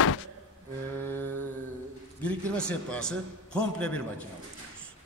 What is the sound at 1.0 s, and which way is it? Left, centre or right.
A man's voice, centre.